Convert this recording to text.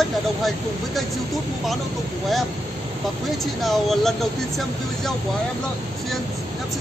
Là đồng hành cùng với kênh YouTube mua bán ô tô của em. Và quý anh chị nào lần đầu tiên xem video của em Lợi, em xin.